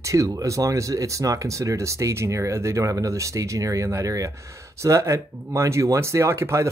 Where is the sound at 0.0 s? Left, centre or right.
Right.